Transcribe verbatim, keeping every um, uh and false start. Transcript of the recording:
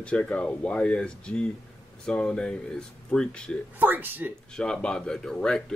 Check out Y S G. The song name is Freak Shit. Freak Shit. Shot by the director.